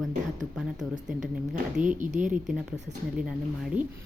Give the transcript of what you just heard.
ತುಪ್ಪನ ತೋರಿಸ್ತೇನೆ ರೀ ನಿಮ್ಗೆ. ಇದೇ ರೀತಿಯ ಪ್ರೊಸೆಸ್ನಲ್ಲಿ ನಾನು ಮಾಡಿ.